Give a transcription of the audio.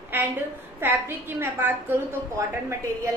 And fabric की मैं बात करूँ तो कॉटन मटेरियल।